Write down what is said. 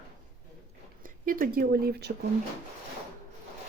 І тоді олівчиком.